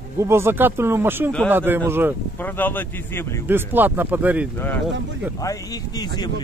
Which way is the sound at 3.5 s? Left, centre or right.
Centre.